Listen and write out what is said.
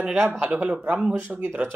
ভালো ভালো ব্রাহ্ম সঙ্গীত রচনা।